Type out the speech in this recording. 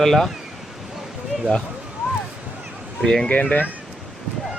അല്ല, ഇതാ പ്രിയങ്കേന്റെ.